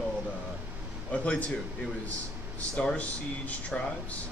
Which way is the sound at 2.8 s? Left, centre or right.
Centre.